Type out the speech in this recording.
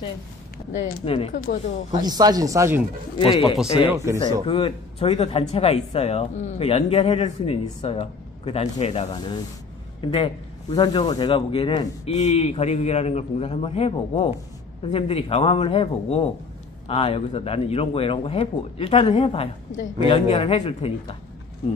네. 네네. 그거도 거기 사진 예, 봤어요? 예, 있어요. 그래서 그 저희도 단체가 있어요. 그 연결해 줄 수는 있어요. 그 단체에다가는. 근데 우선적으로 제가 보기에는 이 거리극이라는 걸 봉사를 한번 해보고 선생님들이 경험을 해보고 아, 여기서 나는 이런 거 이런 거 일단은 해봐요. 네. 그 연결을 해줄 테니까.